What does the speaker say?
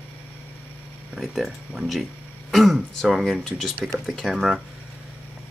Right there, 1G. So I'm going to just pick up the camera.